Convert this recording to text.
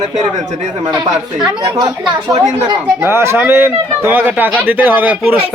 পেরে ফেলছে, ঠিক আছে, মানে পারছে। এখন কঠিন দেখো। না শামীম, তোমাকে টাকা দিতেই হবে, পুরস্কার।